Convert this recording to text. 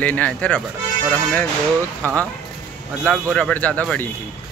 लेने आए थे रबड़, और हमें वो था मतलब वो रबड़ ज़्यादा बड़ी थी।